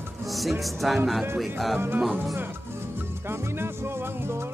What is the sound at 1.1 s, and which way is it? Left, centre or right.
Speech, centre.